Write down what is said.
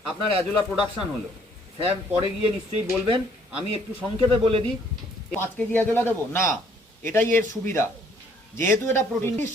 আপনার Azolla production হলো, sir পরে গিয়ে নিশ্চয়ই বলবেন, আমি একটু সংক্ষেপে বলে দিই। 5 কেজি অ্যাজোলা দেবো না, এটাই এর সুবিধা, যেহেতু এটা প্রোটিন।